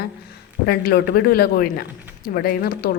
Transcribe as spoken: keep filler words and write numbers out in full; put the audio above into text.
ഫ്രണ്ടിലോട്ട് വിടൂല കോഴിനെ, ഇവിടെ നിർത്തുള്ളൂ.